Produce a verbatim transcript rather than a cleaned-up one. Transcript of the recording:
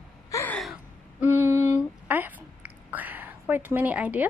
Mm, I have quite many ideas.